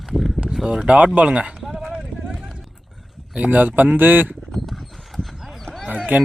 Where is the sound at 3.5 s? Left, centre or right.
Right.